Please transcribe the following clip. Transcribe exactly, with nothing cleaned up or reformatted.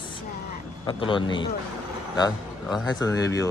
มักกะโรนี แล้วเราให้สุนีรีวิว